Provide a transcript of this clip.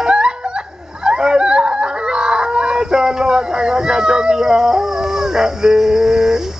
Tolong kakak kacau dia. Kak.